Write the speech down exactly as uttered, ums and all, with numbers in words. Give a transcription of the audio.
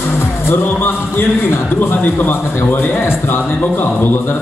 Рома Ірина, друга вікова категорія, естрадний вокал, володар.